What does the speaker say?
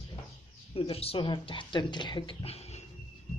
نقرصوها حتى تلحق.